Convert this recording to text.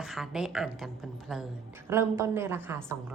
นะคะ ได้อ่านกันเพลินๆ เริ่มต้นในราคา